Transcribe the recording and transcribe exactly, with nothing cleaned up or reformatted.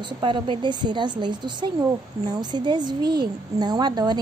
Para obedecer às leis do Senhor. Não se desviem, não adorem.